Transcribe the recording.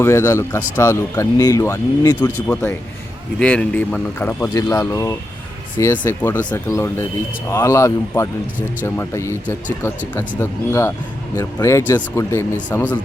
వేదాలు, కష్టాలు, కన్నీళ్ళు అన్నీ తుడిచిపోతాయి. ఇదేనండి మన కడప జిల్లాలో సిఎస్ఐ కోటరీ సర్కిల్లో ఉండేది చాలా ఇంపార్టెంట్ చర్చ్ అన్నమాట. ఈ చర్చికి వచ్చి ఖచ్చితంగా మీరు ప్రేయర్ చేసుకుంటే మీ సమస్యలు.